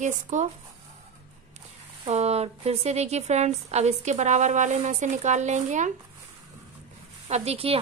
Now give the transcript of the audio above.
इसको। और फिर से देखिए फ्रेंड्स, अब इसके बराबर वाले में से निकाल लेंगे हम। अब देखिए।